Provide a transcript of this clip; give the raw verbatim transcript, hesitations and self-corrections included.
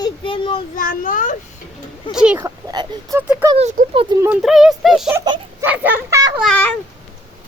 Ze mną za mąż? Cicho. E, Co ty gadasz głupoty? Mądra jesteś? Żartowałam.